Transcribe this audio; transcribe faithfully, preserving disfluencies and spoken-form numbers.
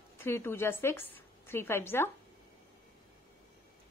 Three two जा six, three five जा।